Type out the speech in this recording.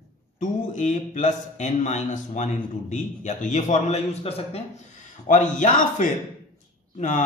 2a plus n minus 1 into d, या तो ये फॉर्मूला यूज कर सकते हैं, और या फिर।